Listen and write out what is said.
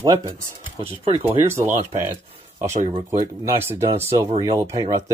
Weapons, which is pretty cool. Here's the launch pad. I'll show you real quick. Nicely done silver and yellow paint right there.